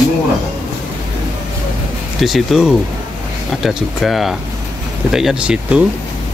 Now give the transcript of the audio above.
Murah. Di situ ada juga titiknya di situ.